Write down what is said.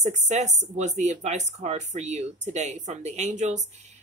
Success was the advice card for you today from the angels.